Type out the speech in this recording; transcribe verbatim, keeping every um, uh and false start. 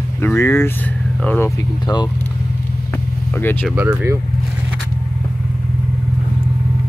The rears, I don't know if you can tell. I'll get you a better view.